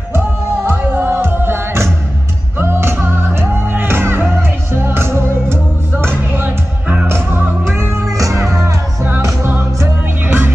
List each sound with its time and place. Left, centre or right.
0.7 s music: right
8.1 s music: right
10.2 s music: right